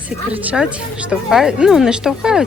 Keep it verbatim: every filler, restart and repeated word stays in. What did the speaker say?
Всі кричать, штовхають, ну не штовхають.